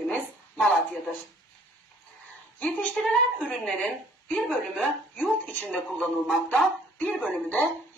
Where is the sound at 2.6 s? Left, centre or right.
Centre.